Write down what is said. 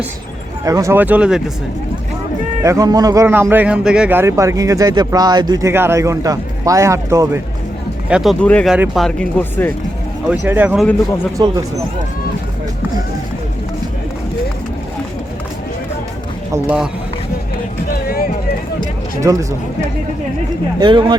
এখন সবাই চলে যাইতেছে। এখন মনে করেন আমরা এখান থেকে গাড়ি পার্কিংয়ে যাইতে প্রায় 2 থেকে 2.5 ঘন্টা পায়ে হাঁটতে হবে। এত দূরে গাড়ি পার্কিং করছে। ওই সাইডে এখনো কিন্তু কনসার্ট চলতেছে। আল্লাহ, জলদি চল। এরকম।